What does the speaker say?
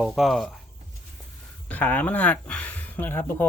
ก็ ขามันหัก นะครับทุกคน